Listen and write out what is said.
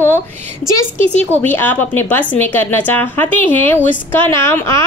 हो, जिस किसी को भी आप अपने बस में करना चाहते हैं उसका नाम।